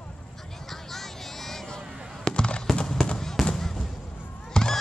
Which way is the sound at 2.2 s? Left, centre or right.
Left.